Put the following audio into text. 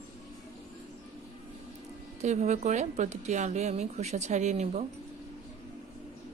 তো এভাবে করে প্রতিটি আলুই আমি খোসা ছাড়িয়ে নেব।